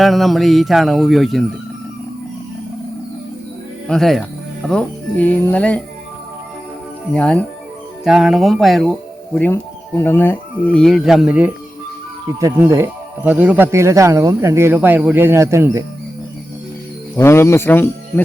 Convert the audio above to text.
ആണ് നമ്മൾ ഈ ചാണകം ഉപയോഗിക്കുന്നത്. മനസ്സിലായോ? അപ്പോൾ ഇന്നലെ ഞാൻ ചാണകവും പയറുപൊടിയും കൊണ്ടുവന്ന് ഈ ഡ്രമ്മിൽ ഇട്ടിട്ടുണ്ട്. അപ്പോൾ അതൊരു 10 കിലോ ചാണകവും 2 കിലോ പയർപൊടി അതിനകത്തുണ്ട്. അപ്പോൾ നമ്മൾ മിശ്രം.